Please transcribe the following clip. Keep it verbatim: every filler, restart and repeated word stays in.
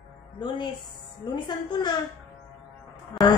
Lunes. Lunes anto na. Ah,